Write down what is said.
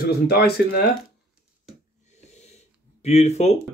We've got some dice in there. Beautiful.